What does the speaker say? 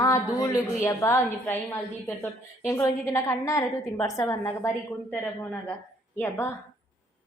ಧೂಳುಗು ಯಬ್ಬಾ ಒಂಜಿ ಫ್ರೈ ಮಲ್ದಿ ದೀಪೆರ್ ತೊಟ್ಟು. ಎಂಕುಲು ಒಂಜಿ ದಿನ ಕಣ್ಣಾರೆ ತೂತಿನ ಬರ್ಸ ಬನ್ನಾಗ ಬರಿ ಕುಂತೆರೆ ಪೋನಾಗ ಯಬ್ಬಾ.